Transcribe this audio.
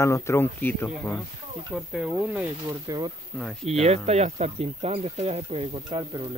Los tronquitos, pues. Aquí corté una y aquí corté otra. Y esta ya está pintando, esta ya se puede cortar, pero le